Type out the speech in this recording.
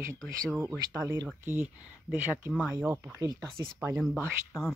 Gente, o estaleiro aqui, deixa aqui maior, porque ele tá se espalhando bastante.